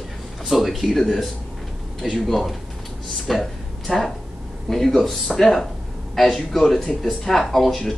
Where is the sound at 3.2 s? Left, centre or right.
Centre.